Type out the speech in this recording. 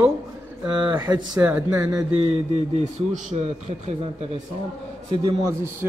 حيت عندنا هنا des souches très très intéressantes, c'est des moisissures.